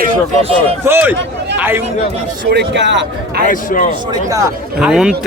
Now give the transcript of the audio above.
I 2900 টাকা, I 2900 টাকা।